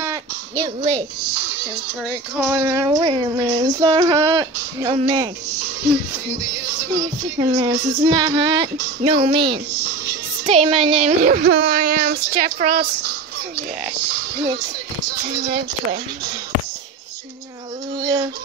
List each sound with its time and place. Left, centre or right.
2.3 s child singing: centre
6.9 s child singing: centre
9.0 s speech: right
15.2 s speech: right
17.9 s a sound: centre